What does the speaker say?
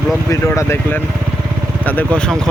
Blog ভিডিওটা দেখলেন তাদেরকে অসংখ্য।